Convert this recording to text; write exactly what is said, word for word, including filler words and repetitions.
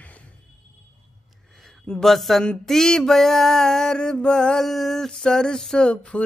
बसंती बयार बल सरसों फूल।